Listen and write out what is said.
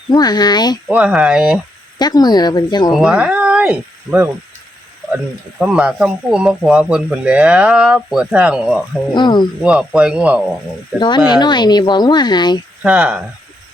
งัวหาย งัวหาย จักมื้อแล้วเพิ่นจั่งออกมา ว้าย เมื่ออันคำหมากคำพูมาขอเพิ่นพุ้นแหล้ว เปิดทางออกให้งัว ปล่อยงัวออกจาก ดอนน้อยๆ นี่บ่งัวหาย ค่ะ